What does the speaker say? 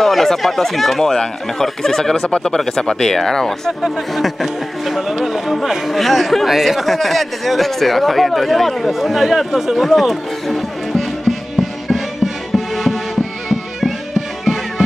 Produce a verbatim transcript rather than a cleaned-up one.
Los zapatos incomodan. Mejor que se saque los zapatos, pero que zapatea. Ahora vamos. Se malogró la mamá. Se bajó la llanta, se bajó la llanta. Se bajó la llanta. Una llanta se voló.